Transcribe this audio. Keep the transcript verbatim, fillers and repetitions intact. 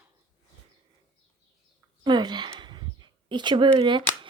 Böyle. İçi böyle.